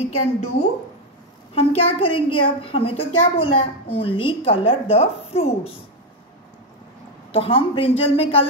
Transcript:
Can do, हम क्या करेंगे अब? हमें तो क्या बोला है, only colour the fruits. तो हम ब्रिंजल में कलर।